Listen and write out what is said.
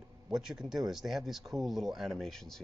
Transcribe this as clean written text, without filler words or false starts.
What you can do is they have these cool little animations here.